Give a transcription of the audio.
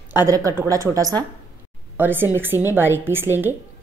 अदरक का टुकड़ा छोटा सा, और इसे मिक्सी में बारीक पीस लेंगे।